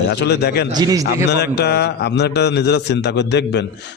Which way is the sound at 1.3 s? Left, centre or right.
Left.